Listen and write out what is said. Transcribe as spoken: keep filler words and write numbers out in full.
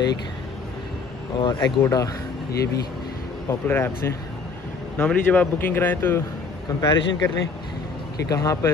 एक और एगोडा, ये भी पॉपुलर ऐप्स हैं। नॉर्मली जब आप बुकिंग कराएं तो कंपैरिजन कर लें कि कहाँ पर।